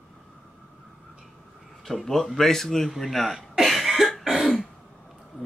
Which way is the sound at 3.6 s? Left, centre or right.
Centre.